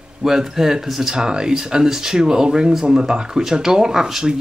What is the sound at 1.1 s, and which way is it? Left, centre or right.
Speech, centre.